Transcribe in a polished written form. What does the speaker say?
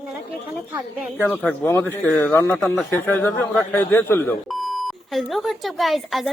আপনারা কি এখানে থাকবেন? কেন থাকবো? আমাদের রান্না টান্না শেষ হয়ে যাবে, আমরা খেয়ে দিয়ে চলে যাবো। Hello WhatsApp guys, আজ।